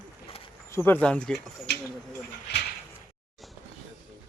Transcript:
చూపెడతా అందుకే.